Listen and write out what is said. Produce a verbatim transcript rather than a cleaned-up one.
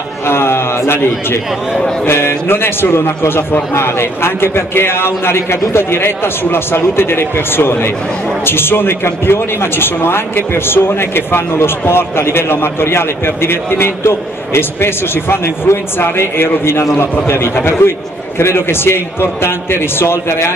Uh, la legge. Eh, non è solo una cosa formale, anche perché ha una ricaduta diretta sulla salute delle persone. Ci sono i campioni, ma ci sono anche persone che fanno lo sport a livello amatoriale per divertimento e spesso si fanno influenzare e rovinano la propria vita. Per cui credo che sia importante risolvere anche